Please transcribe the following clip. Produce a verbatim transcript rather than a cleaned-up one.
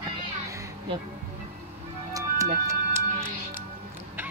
Yuk. Udah.